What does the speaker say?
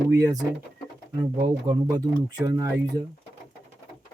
છે અને બહુ ઘણું બધું નુકસાન આવ્યું છે.